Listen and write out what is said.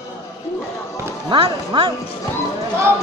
मार मार।